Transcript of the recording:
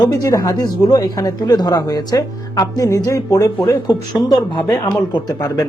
নবীজির হাদিসগুলো এখানে তুলে ধরা হয়েছে, আপনি নিজেই পড়ে পড়ে খুব সুন্দরভাবে আমল করতে পারবেন।